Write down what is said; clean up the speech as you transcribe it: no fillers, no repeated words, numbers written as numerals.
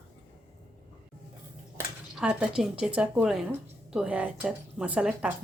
हा आता चिंचेचा कोळ आहे ना, तो ह्या ह्याच्यात मसाल्यात टाकून.